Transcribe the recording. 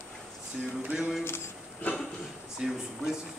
З цією людиною, з цією особистістю.